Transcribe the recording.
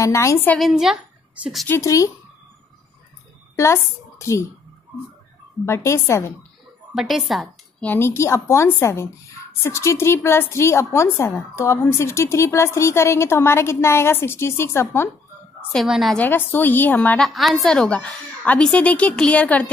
9 7 जा 63 प्लस 3 बटे 7 बटे 7, यानी कि अपॉन 7, 63 प्लस 3 अपॉन 7। तो अब हम 63 प्लस 3 करेंगे तो हमारा कितना आएगा, 66 अपॉन 7 आ जाएगा। सो ये हमारा आंसर होगा। अब इसे देखिए क्लियर करते।